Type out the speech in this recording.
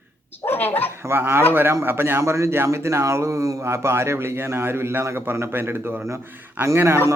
അപ്പോൾ ആൾ വരാൻ, അപ്പം ഞാൻ പറഞ്ഞു ജാമ്യത്തിന് ആൾ, അപ്പോൾ ആരെ വിളിക്കാൻ ആരും ഇല്ല എന്നൊക്കെ പറഞ്ഞപ്പോൾ എന്റെ അടുത്ത് പറഞ്ഞു അങ്ങനെയാണെന്ന്.